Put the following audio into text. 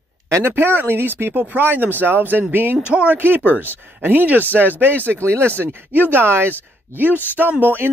And apparently these people pride themselves in being Torah keepers. And he just says, basically, listen, you guys, you stumble in